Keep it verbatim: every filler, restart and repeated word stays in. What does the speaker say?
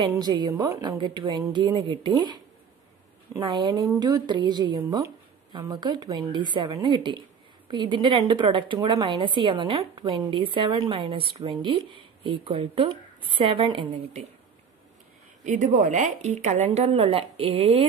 Ten ചെയ്യുമ്പോൾ നമുക്ക് ട്വൻറ്റിന്ന് കിട്ടി. Nine into three ചെയ്യുമ്പോൾ നമുക്ക് ട്വൻറ്റി സെവൻ കിട്ടി. അപ്പോൾ ഇതിന്റെ രണ്ട് പ്രൊഡക്റ്റും കൂടെ മൈനസ് ചെയ്യാന്ന് പറഞ്ഞാൽ twenty seven minus twenty equal to seven എന്ന് കിട്ടി. ഇതുപോലെ ഈ കലണ്ടറിലുള്ള ഏത്